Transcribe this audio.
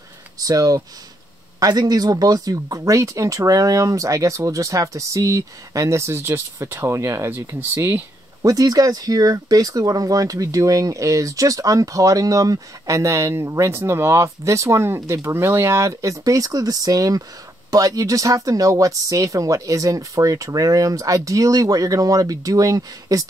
So I think these will both do great in terrariums. I guess we'll just have to see. And this is just Fittonia, as you can see. With these guys here, basically what I'm going to be doing is just unpotting them and then rinsing them off. This one, the bromeliad, is basically the same, but you just have to know what's safe and what isn't for your terrariums. Ideally, what you're going to want to be doing is